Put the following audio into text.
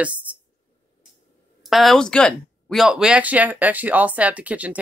It was good. We actually all sat at the kitchen table.